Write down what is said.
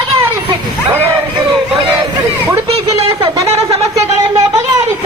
ಬಗೆಹರಿಸಿ. ಉಡುಪಿ ಜಿಲ್ಲೆಯ ಜನರ ಸಮಸ್ಯೆಗಳನ್ನು ಬಗೆಹರಿಸಿ.